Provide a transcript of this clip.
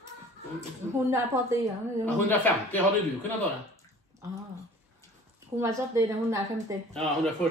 140 hả? Ja, 150 hade du kunnat ta den. À. 140 là 150. Ja, 140.